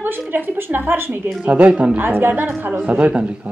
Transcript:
باشی که رفتی پشت نفرش می‌گردی. صدایتان ریکارد. از گردنت خلاص. صدایتان ریکارد.